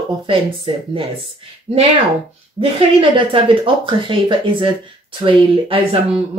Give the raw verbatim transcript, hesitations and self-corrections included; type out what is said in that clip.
Offensiveness. Now, degene dat heeft het opgegeven is het twee, is een.